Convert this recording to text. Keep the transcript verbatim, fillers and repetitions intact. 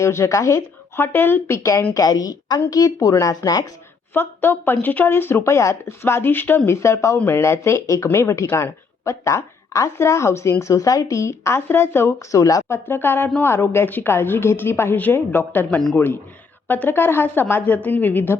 आयोजक आहेत hotel pick and carry, Ankit Purna snacks. फक्त पंचेचाळीस रुपयात स्वादिष्ट मिसळपाव मिळण्याचे एकमेव ठिकाण. पत्ता: आसरा हाऊसिंग सोसायटी, आसरा चौक, सोला. पत्रकारांनो, आरोग्याची काळजी घेतली पाहिजे, डॉक्टर मनगोळी. पत्रकार हा समाजातील विविध.